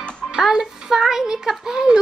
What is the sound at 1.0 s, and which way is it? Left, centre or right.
Speech, centre.